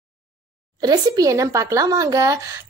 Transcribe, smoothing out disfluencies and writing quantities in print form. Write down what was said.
Recipe என்னன்னு பார்க்கலாம் வாங்க.